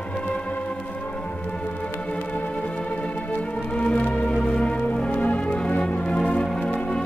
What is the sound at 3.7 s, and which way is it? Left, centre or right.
Music, left.